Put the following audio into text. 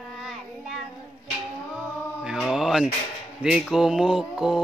Yun. Di kumuko.